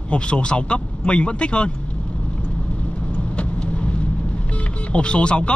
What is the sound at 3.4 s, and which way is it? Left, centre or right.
Vehicle, left.